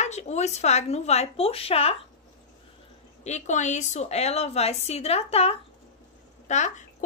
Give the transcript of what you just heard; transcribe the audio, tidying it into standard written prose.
O esfagno vai puxar e com isso ela vai se hidratar, tá?